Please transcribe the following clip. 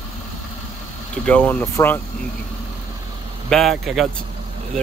To go on the front and back. I got.